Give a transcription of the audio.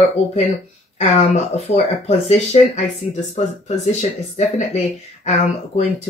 Open for a position. I see this position is definitely going to